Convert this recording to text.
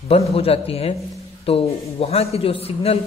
बंद हो जाती हैं तो वहाँ के जो सिग्नल।